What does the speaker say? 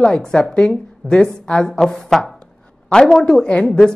Are accepting this as a fact. I want to end this.